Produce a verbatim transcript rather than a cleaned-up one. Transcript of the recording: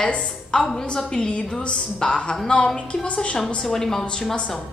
Alguns apelidos barra nome que você chama o seu animal de estimação.